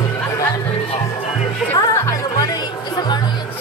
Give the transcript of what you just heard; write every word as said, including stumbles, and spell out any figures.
あ、あの丸い、丸いやつ。